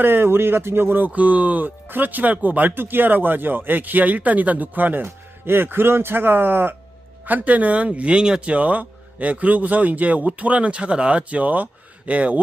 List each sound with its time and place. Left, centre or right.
0.0 s speech: right
5.0 s speech: right
7.3 s speech: right; by 8.5 s centre
8.5 s speech: right